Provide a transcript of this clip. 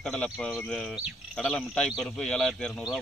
கடலை இப்போ வந்து கடலை மிட்டாய் பருப்பு 7200 ரூபா.